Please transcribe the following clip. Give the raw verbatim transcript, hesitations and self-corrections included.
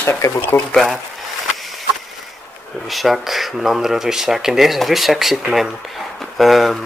Rugzak heb ik ook bij. Rugzak, mijn andere rugzak. In deze rugzak zit mijn um,